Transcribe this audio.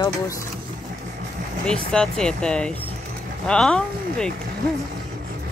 Jau būs viss sacietējis. Ambik!